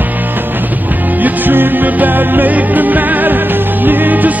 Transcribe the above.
You treat me bad, make me mad. Need to.